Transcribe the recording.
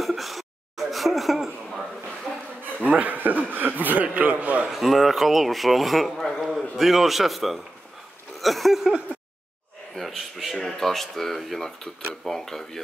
Mrekullueshëm. Dino käften. Njerë që s'pëshini tash të jena këtu të banka e vjetër.